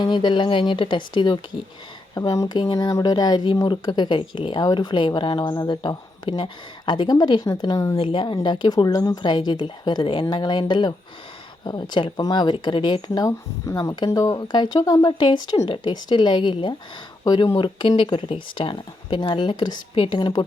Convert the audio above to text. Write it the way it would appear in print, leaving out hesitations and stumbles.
ഇതെല്ലാം കഴിഞ്ഞിട്ട് ടെസ്റ്റ് ചെയ്ത് നോക്കി. അപ്പോൾ നമുക്കിങ്ങനെ നമ്മുടെ ഒരു അരി മുറുക്കൊക്കെ കഴിക്കില്ലേ, ആ ഒരു ഫ്ലേവറാണ് വന്നത് കേട്ടോ. പിന്നെ അധികം പരീക്ഷണത്തിനൊന്നും നിന്നില്ല, ഉണ്ടാക്കി ഫുള്ളൊന്നും ഫ്രൈ ചെയ്തില്ല, വെറുതെ എണ്ണ കളയണ്ടല്ലോ. ചിലപ്പം അവർക്ക് റെഡി ആയിട്ടുണ്ടാവും, നമുക്കെന്തോ കഴിച്ചു നോക്കുമ്പോൾ ടേസ്റ്റ് ഉണ്ട്, ടേസ്റ്റ് ഇല്ലായികയില്ല, ഒരു മുറുക്കിന്റെയൊക്കെ ഒരു ടേസ്റ്റാണ്. പിന്നെ നല്ല ക്രിസ്പി ആയിട്ട് ഇങ്ങനെ.